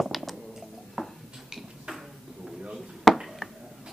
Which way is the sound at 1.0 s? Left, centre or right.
Centre.